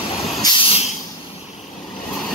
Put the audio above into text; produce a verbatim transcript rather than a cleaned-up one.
(no speech)